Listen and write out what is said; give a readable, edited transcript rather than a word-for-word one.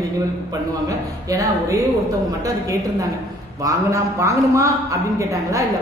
Renewal பண்ணுவாங்க. ஏன்னா ஒரே ஒருத்தவங்க மட்டும் அது கேட்டிருந்தாங்க, வாங்கணுமா அப்படின்னு கேட்டாங்களா, இல்லை.